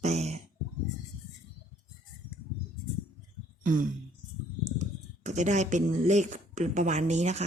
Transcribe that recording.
8ก็จะได้เป็นเลขประมาณนี้นะคะ